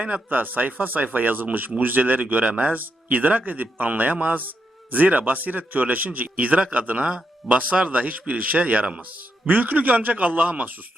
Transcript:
Kainatta sayfa sayfa yazılmış mucizeleri göremez, idrak edip anlayamaz. Zira basiret körleşince idrak adına basar da hiçbir işe yaramaz. Büyüklük ancak Allah'a mahsustur.